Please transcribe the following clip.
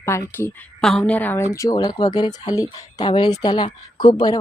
पाळकी, पाहुण्या रावळ्यांची ओळख वगैरे झाली. त्यावेळेस त्याला खूप बरं.